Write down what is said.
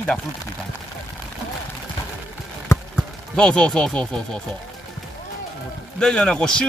出すっていう感じ。そうそうそうそうそうそうそう。大事なのはこう。